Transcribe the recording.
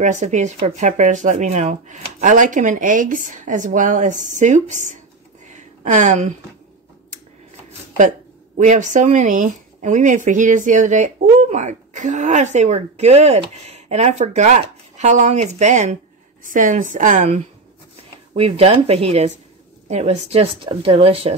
Recipes for peppers, let me know. I like them in eggs as well as soups. But we have so many, and we made fajitas the other day. Oh my gosh, they were good. And I forgot how long it's been since we've done fajitas. It was just delicious.